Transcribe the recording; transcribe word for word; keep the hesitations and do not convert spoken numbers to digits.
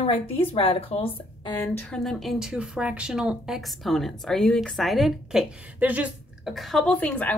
Write these radicals and turn them into fractional exponents. Are you excited? Okay, there's just a couple things I